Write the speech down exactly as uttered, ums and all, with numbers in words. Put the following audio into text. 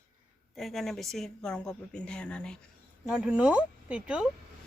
সেইকাৰণে বেছি গৰম কাপোৰ পিন্ধাই অনা নাই ন ধুনু, পিটু।